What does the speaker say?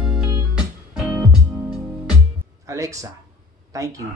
Alexa, thank you.